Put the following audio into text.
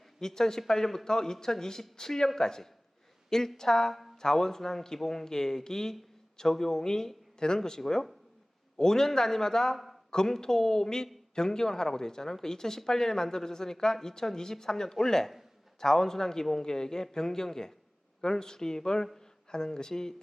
2018년부터 2027년까지 1차 자원순환 기본계획이 적용이 되는 것이고요. 5년 단위마다 검토 및 변경을 하라고 되어 있잖아요. 그러니까 2018년에 만들어졌으니까 2023년 올해 자원순환 기본계획의 변경계획을 수립을 하는 것이.